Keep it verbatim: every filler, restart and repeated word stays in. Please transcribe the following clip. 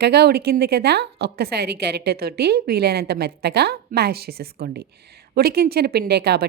చక్కగా ఉడికింది కదా. ఒక్కసారి గరిటెతోటి వీలైనంత మెత్తగా మ్యాష్ చేసేసుకోండి. ఉడికించిన పిండే కాబట్టి.